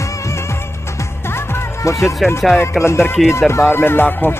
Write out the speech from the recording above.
मुर्शिद शहंशाह कलंदर की दरबार में लाखों।